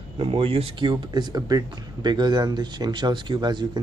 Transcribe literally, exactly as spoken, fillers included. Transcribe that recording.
The MoYu's cube is a bit bigger than the ShengShou's cube, as you can.